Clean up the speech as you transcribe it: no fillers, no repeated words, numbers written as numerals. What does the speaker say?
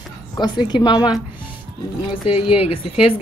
কসে কি মামা সে ইয়ে হয়ে গেছে, ফেস।